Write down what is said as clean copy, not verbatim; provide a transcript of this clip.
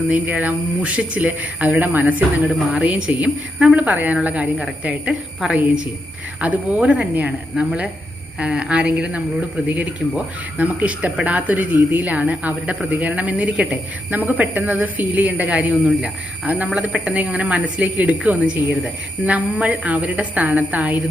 നിന്നതിന്റെ ആ മുഷിച്ചിൽ അവരുടെ മനസ്സിൽ നിന്ന് അങ്ങോട്ട് മാറുകയും ചെയ്യും. നമ്മൾ പറയാനുള്ള കാര്യം കറക്റ്റായിട്ട് പറയുകയും ചെയ്യും. അതുപോലെ തന്നെയാണ് നമ്മൾ ആരെങ്കിലും നമ്മളോട് പ്രതികരിക്കുമ്പോൾ നമുക്ക് ഇഷ്ടപ്പെടാത്തൊരു രീതിയിലാണ് അവരുടെ പ്രതികരണം എന്നിരിക്കട്ടെ, നമുക്ക് പെട്ടെന്നത് ഫീൽ ചെയ്യേണ്ട കാര്യമൊന്നുമില്ല. നമ്മളത് പെട്ടെന്ന് അങ്ങനെ മനസ്സിലേക്ക് എടുക്കുകയൊന്നും ചെയ്യരുത്. നമ്മൾ അവരുടെ സ്ഥാനത്തായിരുന്നു.